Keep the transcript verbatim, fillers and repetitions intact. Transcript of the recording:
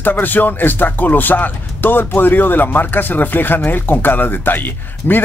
Esta versión está colosal, todo el poderío de la marca se refleja en él con cada detalle. Miren.